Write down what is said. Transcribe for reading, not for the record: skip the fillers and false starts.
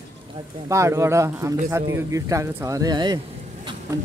पहाडबाट हाम्रो साथीको गिफ्ट आएको छ अरे है।